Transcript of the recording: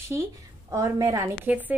और मैं रानीखेत से।